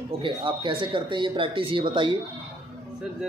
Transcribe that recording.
Okay, आप कैसे करते हैं ये प्रैक्टिस, ये बताइए। सर।